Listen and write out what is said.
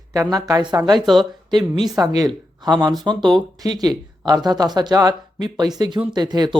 त्यांना काय सांगायचं ते मी सांगेल. हा माणूस म्हणतो, ठीक आहे, अर्धा तासाच्या आत मी पैसे घेऊन तेथे येतो.